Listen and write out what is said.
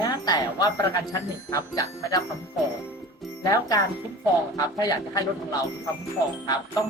แต่ว่าประกันชั้นหนึ่งครับจะไม่ได้รับความคุ้มครอง แล้วการคุ้มครองครับถ้าอยากจะให้รถของเรามีความคุ้มครองครับต้อง